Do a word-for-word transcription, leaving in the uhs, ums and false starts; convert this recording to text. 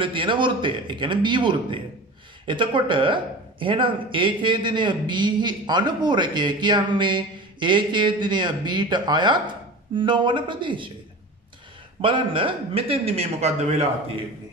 තියෙන වෘත්තය. ඒ කියන්නේ B වෘත්තය. එතකොට එහෙනම් A ඡේදනය B හි අනුපූරකය කියන්නේ A ඡේදනය B ට අයත් නොවන ප්‍රදේශය. බලන්න මෙතෙන්දි මේ මොකද්ද වෙලා තියෙන්නේ?